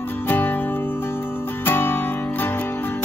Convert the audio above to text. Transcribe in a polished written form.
(no speech)